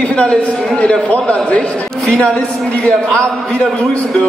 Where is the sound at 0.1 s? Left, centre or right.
Left.